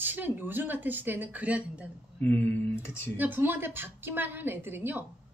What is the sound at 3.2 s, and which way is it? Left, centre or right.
A woman's voice, right.